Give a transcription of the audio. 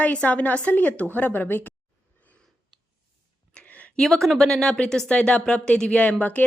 ಈ ಸಾವಿನ ಅಸಲಿಯತ್ತು ಹೊರಬರಬೇಕು. ಯುವಕನೊಬ್ಬನನ್ನ ಪ್ರೀತಿಸ್ತಾ ಇದ್ದ ಅಪ್ರಾಪ್ತೆ ದಿವ್ಯಾ ಎಂಬಾಕೆ.